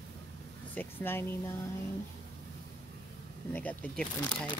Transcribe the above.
$6.99. And they got the different types.